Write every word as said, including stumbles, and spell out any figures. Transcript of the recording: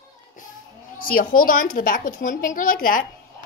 So you hold on to the back with one finger like that.